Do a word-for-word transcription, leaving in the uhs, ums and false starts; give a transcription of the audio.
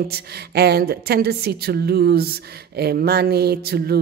And tendency to lose uh, money, to lose.